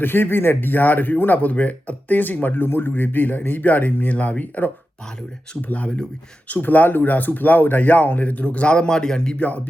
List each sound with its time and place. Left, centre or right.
0.0 s speech: left
2.6 s speech: left